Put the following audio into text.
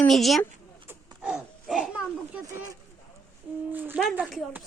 Emirciğim. Osman bu köpeği Ben bakıyorum.